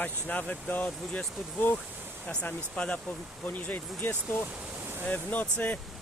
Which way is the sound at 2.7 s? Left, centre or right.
Left.